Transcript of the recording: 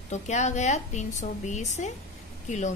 तो क्या आ गया? 320 किलोमीटर।